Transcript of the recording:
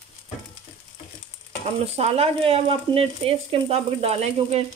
अब मसाला जो है वो अपने टेस्ट के मुताबिक डालें, क्योंकि।